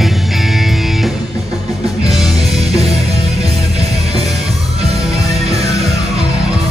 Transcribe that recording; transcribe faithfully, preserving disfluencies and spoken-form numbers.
(no speech)